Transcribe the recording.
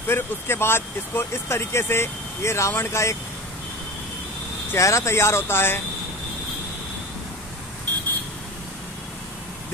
फिर उसके बाद इसको इस तरीके से ये रावण का एक चेहरा तैयार होता है।